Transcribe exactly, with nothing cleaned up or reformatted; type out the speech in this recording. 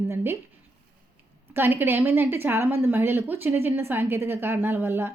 కానీ ఇక్కడ ఏమైందంటే చాలామంది మహిళలకు చిన్న చిన్న సాంకేతిక కారణాల వల్ల.